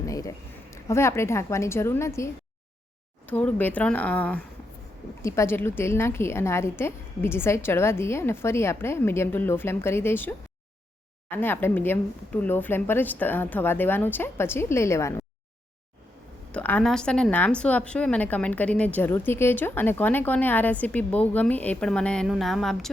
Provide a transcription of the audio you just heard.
નહીં રહે. હવે આપણે ઢાંકવાની જરૂર નથી. થોડું 2-3 ટીપા જેટલું તેલ નાખી અને આ રીતે બીજી સાઈડ ચડવા દઈએ અને ફરી આપણે medium two લો ફ્લેમ કરી દઈશું. અને આપણે medium two લો ફ્લેમ પર જ થવા દેવાનું છે, પછી લઈ લેવાનું. તો આ નાસ્તાને નામ શું આપશો એ મને કમેન્ટ કરીને જરૂરથી કહેજો અને કોને કોને આ રેસીપી બહુ ગમી એ પણ મને એનું નામ આપજો.